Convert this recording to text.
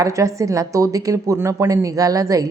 असेल ना तो देखील पूर्णपणे निघाला जाईल.